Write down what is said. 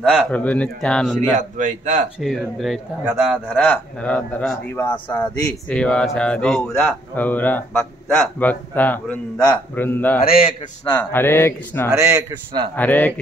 Prabhu Nityananda Shri Advaita Shri Advaita Gadadhara Gadadhara శ్రీవాసాది శ్రీవాసాది గౌర గౌర భక్త భక్త వృంద బృంద. హరే కృష్ణ హరే కృష్ణ హరే కృష్ణ హరే.